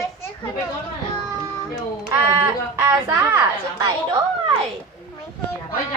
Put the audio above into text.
อาซ่าฉันไปด้วย ไม่ให้ไป